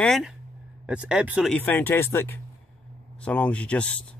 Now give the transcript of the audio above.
It's absolutely fantastic, so long as you just